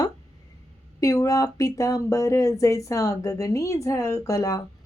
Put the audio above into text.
पिवळा पितांबर जैसा गगनी झळकला.